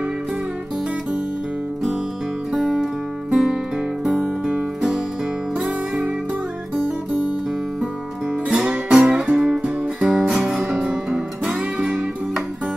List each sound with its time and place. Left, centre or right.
2.5 s music: centre
8.5 s music: centre
10.8 s music: centre